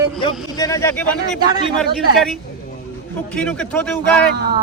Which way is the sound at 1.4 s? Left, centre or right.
Centre.